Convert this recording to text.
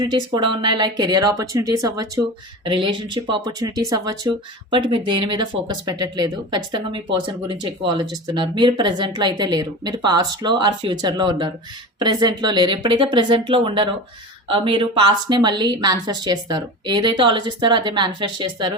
Opportunities కూడా ఉన్నాయి. Like career opportunities అవ్వచ్చు, రిలేషన్షిప్ ఆపర్చునిటీస్ అవ్వచ్చు. బట్ మీరు దేని మీద ఫోకస్ పెట్టట్లేదు. ఖచ్చితంగా మీ పర్సన్ గురించి ఎక్కువ ఆలోచిస్తున్నారు. మీరు ప్రెజెంట్లో అయితే లేరు. మీరు పాస్ట్లో ఆర్ ఫ్యూచర్లో ఉన్నారు. ప్రెజెంట్లో లేరు. ఎప్పుడైతే ప్రెజెంట్లో ఉండరో మీరు పాస్ట్నే మళ్ళీ మేనిఫెస్ట్ చేస్తారు. ఏదైతే ఆలోచిస్తారో అదే మేనిఫెస్ట్ చేస్తారు.